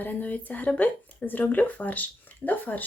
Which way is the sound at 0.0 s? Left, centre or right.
Left.